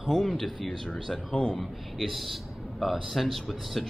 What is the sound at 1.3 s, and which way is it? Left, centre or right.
Speech, centre.